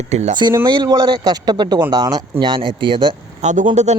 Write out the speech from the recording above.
സിനിമയിൽ വളരെ കഷ്ടപ്പെട്ടുകൊണ്ടാണ് ഞാൻ എത്തിയത്. അതുകൊണ്ട് തന്നെ.